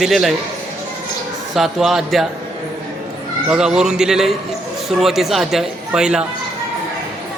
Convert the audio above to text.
दिलेला आहे सातवा अध्याय. बघा, वरून दिलेलं आहे सुरुवातीचा अध्याय पहिला.